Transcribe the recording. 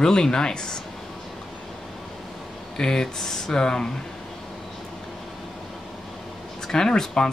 Really nice. It's kind of responsive.